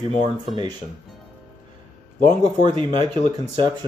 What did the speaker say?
You more information. Long before the Immaculate Conception